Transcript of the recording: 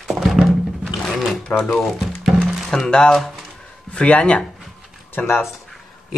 Nah, ini produk sendal Frianya. Sendal.